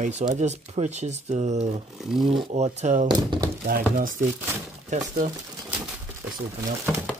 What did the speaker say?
Right, so I just purchased the new Autel diagnostic tester. Let's open up.